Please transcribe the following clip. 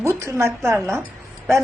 Bu tırnaklarla ben